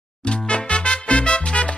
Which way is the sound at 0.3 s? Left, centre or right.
Left.